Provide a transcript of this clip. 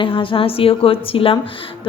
হাসাহাসিও করছিলাম। তো।